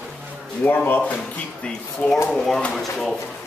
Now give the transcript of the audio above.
Warm up and keep the floor warm, which will